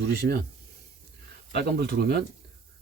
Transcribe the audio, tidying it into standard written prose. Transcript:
누르시면 빨간불 들어오면.